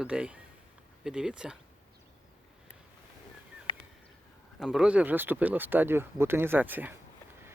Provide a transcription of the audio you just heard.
Людей. Ви дивіться. Амброзія вже вступила в стадію бутонізації.